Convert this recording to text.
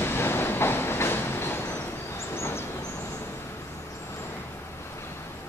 (no speech)